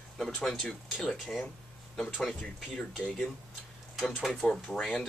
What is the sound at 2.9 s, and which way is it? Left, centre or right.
Speech, centre.